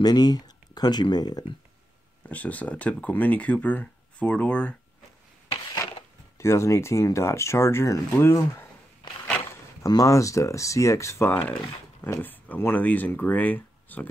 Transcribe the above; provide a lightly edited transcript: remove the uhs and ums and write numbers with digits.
Mini Countryman. That's just a typical Mini Cooper, four-door. 2018 Dodge Charger in blue. A Mazda CX-5. I have one of these in gray, so I